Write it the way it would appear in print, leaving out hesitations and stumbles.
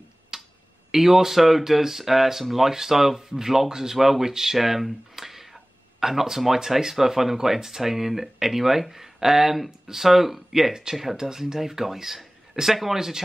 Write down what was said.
He also does some lifestyle vlogs as well, which are not to my taste, but I find them quite entertaining anyway. So yeah, check out Dazzling Dave, guys. The second one is a